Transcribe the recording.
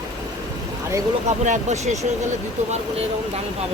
আর এগুলো কাপড় একবার শেষ হয়ে গেলে দ্বিতীয়বারগুলো এরকম দামে পাবেন।